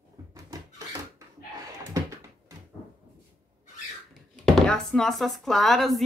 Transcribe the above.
As nossas claras.